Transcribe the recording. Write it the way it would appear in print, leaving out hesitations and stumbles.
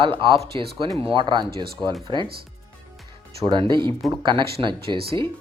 Of చేసుకొని motor on చేసుకోవాలి friends. చూడండి, ఇప్పుడు కనెక్షన్ వచ్చేసి.